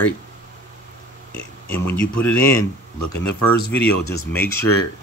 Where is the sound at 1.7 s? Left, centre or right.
Centre.